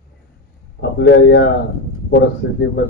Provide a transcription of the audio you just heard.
आपल्या या परिस्थितीमध्ये.